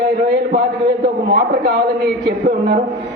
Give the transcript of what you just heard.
20,000 25,000తో ఒక మోటార్ కావాలని చెప్పి ఉన్నారు.